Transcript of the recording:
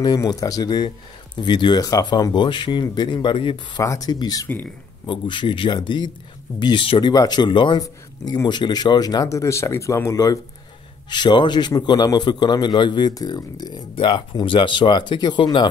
منتظر ویدیو خفن باشین. بریم برای فتح بیسپین با گوشی جدید 24 بچه live. دیگه مشکل شارژ نداره، سریع تو همون live شارژش می‌کنم و فکر کنم live 10-15 ساعته که خب نه.